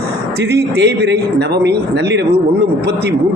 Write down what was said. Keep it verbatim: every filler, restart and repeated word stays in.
திதி தேய்பிறை நவமி நள்ளிரவு ஒன்று முப்பத்தி மூன்று.